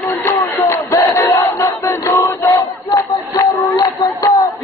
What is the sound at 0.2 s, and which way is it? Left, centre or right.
Battle cry, left.